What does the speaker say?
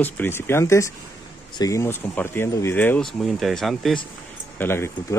Principiantes. Seguimos compartiendo videos muy interesantes de la agricultura.